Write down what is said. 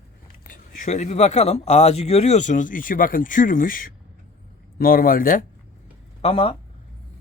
Şöyle bir bakalım. Ağacı görüyorsunuz. İçi bakın çürümüş normalde. Ama